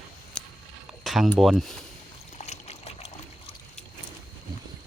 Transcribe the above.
ข้างบน